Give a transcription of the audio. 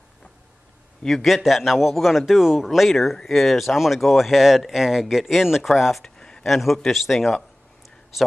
You get that. Now what we're going to do later is I'm going to go ahead and get in the craft and hook this thing up. So.